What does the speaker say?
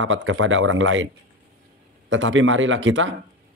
Kepada orang lain. Tetapi marilah kita